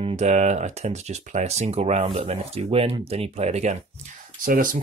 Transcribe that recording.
I tend to just play a single round, and then if you win, then you play it again. So there's some